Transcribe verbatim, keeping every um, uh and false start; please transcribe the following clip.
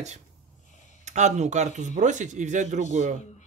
Одну карту сбросить и взять другую.